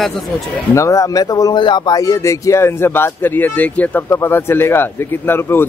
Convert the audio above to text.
ऐसा सोच रहे हैं? मैं तो बोलूँगा कि आप आइए, देखिए, इनसे बात करिए, देखिए, तब तो पता चलेगा कि कितना रुपये।